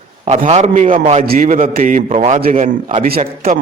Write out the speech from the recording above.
അധാർമികമായ ജീവിതത്തെയും പ്രവാചകൻ അതിശക്തമായി.